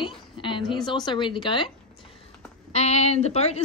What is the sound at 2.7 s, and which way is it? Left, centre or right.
Speech, left.